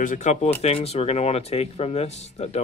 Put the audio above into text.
There's a couple of things we're going to want to take from this that don't